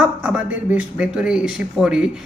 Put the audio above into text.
আমাদের ভেতরে এসে পড়ে।